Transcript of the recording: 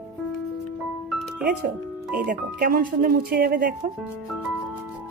ঠিক আছে? এই দেখো কেমন সুন্দর মুছে যাবে দেখো।